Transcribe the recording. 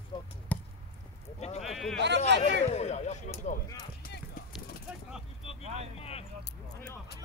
Kurwa, ja pierdolę.